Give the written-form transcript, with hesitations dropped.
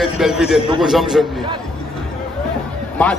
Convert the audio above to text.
Di Belvedere, poko janm jwenn li.